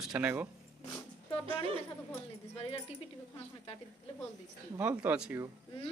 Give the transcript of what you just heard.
ନାଇଁ ଗୋ। ତୋର ଡାଣି ମେଛା ତ ଭଲ୍ ନାଇଁ ଦିଶବାର, ଏଇଟା ଟିପି ଟିପି ଖଣେ ଖଣେ କାଟି ଦେଇଥିଲେ ଭଲ୍ ଦିଶତି। ଭଲ୍ ତ ଅଛି ଗୋ।